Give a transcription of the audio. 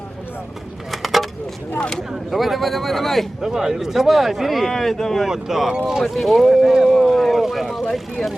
Давай, давай, давай, давай. Давай, бери. Давай, вот так. Ой, молодец.